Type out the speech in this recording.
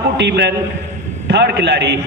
Team run third खिलाड़ी।